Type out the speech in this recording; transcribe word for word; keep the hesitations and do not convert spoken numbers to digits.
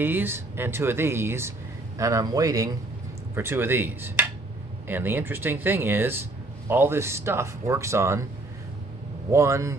These and two of these, and I'm waiting for two of these. And the interesting thing is, all this stuff works on one.